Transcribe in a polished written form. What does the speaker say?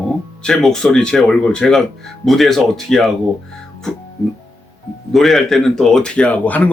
제 목소리, 제 얼굴, 제가 무대에서 어떻게 하고 노래할 때는 또 어떻게 하고 하는.